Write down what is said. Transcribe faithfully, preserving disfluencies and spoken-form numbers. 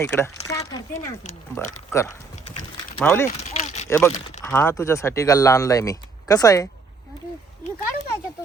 इकडं. चहा करते ना आता. बर कर. माऊली, हे बघ, हा तुझ्यासाठी गल्ला आणलाय मी. कसा आहे? हे काढू का याच्यातून?